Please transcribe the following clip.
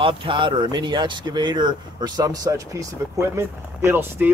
Bobcat or a mini excavator or some such piece of equipment, it'll stabilize.